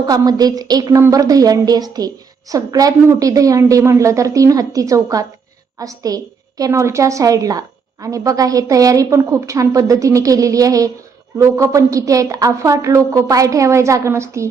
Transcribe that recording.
चौकामध्येच एक नंबर दहीहंडी असते. सगळ्यात मोठी दहीहंडी म्हणलं तर तीन हत्ती चौकात असते, कॅनॉलच्या साईडला. आणि बघा, हे तयारी पण खूप छान पद्धतीने केलेली आहे. लोक पण किती आहेत, अफाट लोक, पाय ठेवाय जागा नसती.